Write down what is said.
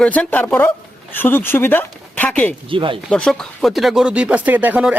করেছেন, তারপরও সুযোগ সুবিধা থাকে। জি ভাই। দর্শক, প্রতিটা গরু দুই পাশ থেকে দেখানোর।